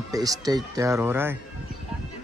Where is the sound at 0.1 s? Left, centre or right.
Centre.